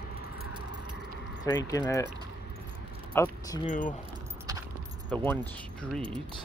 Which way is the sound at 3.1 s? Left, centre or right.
Centre.